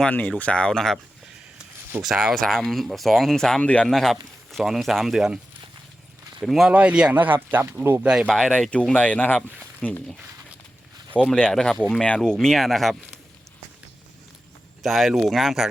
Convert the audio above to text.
วลนี่ลูกสาวนะครับ ลูกสาว2 ถึง 3 เดือนนะครับ2 ถึง 3 เดือน เป็นงัวร้อยเลี้ยงนะครับ จับรูปได้บายได้จูงได้นะครับ นี่ โคมแรกนะครับ ผมแม่ลูกเมียนะครับ จ่ายลูกงามคัก